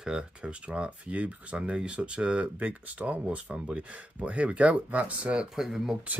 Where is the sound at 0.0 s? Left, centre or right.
Centre.